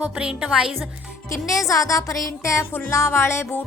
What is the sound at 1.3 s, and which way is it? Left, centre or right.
Speech, left.